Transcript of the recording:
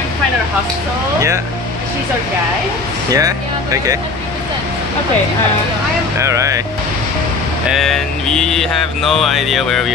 Find our hostel. Yeah. She's our guide. Yeah. Okay. Okay. All right. And we have no idea where we